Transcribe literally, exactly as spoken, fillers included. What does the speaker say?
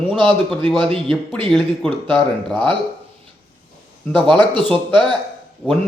மூணாவது பிரதிவாதி எப்படி எழுதி கொடுத்தார் என்றால், இந்த வழக்கு சொத்தை ஒன்.